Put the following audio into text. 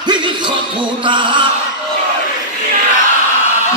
¡Hijo puta!